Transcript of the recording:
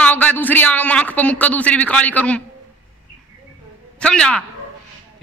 होगा, दूसरी आंख पर मुक्का, दूसरी भी काली करूं, समझा?